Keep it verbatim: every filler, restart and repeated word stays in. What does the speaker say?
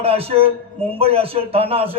असेल, मुंबई असेल, ठाणा असेल.